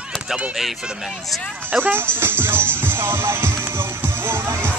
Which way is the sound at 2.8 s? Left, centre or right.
Right.